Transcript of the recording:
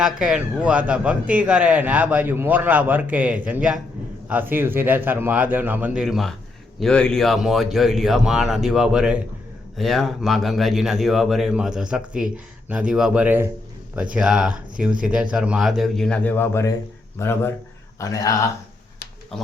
નાખે ને ભુવા તો ભક્તિ કરે ને આ બાજુ મોરલા ભરકે, સમજ્યા? આ શિવ સિદ્ધેશ્વર મહાદેવના મંદિરમાં જોઈ લ્યો આ મોજ, જોઈ લ્યો. આ માના દીવા ભરે, અહીંયા મા ગંગાજીના દીવા ભરે, માતા શક્તિના દીવા ભરે, પછી આ શિવ સિદ્ધેશ્વર મહાદેવજીના દીવા ભરે, બરાબર. અને આ.